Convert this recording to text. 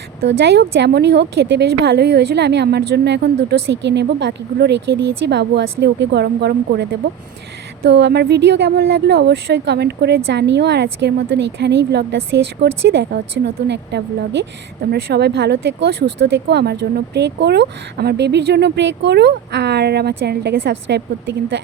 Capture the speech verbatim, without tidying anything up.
তো যাই হোক, যেমনই হোক খেতে বেশ ভালোই হয়েছিল। আমি আমার জন্য এখন দুটো সেঁকে নেব, বাকিগুলো রেখে দিয়েছি, বাবু আসলে ওকে গরম গরম করে দেবো। তো আমার ভিডিও কেমন লাগলো অবশ্যই কমেন্ট করে জানিও। আর আজকের মতন এখানেই ব্লগটা শেষ করছি, দেখা হচ্ছে নতুন একটা ব্লগে। তোমরা সবাই ভালো থেকো, সুস্থ থেকো, আমার জন্য প্রে করো, আমার বেবির জন্য প্রে করো, আর আমার চ্যানেলটাকে সাবস্ক্রাইব করতে কিন্তু।